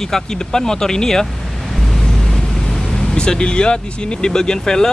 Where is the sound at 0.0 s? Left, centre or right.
Centre.